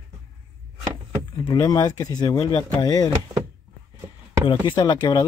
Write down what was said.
El problema es que si se vuelve a caer. Pero aquí está la quebradura.